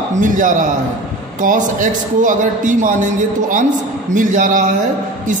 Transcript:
मिल जा रहा है। cos x को अगर t मानेंगे तो अंश मिल जा रहा है। इस।